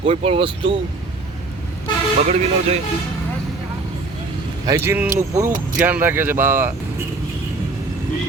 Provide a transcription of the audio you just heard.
કોઈ પણ વસ્તુ બગડવી ન જોઈએ. હાઇજીનનું પૂરું ધ્યાન રાખે છે બા.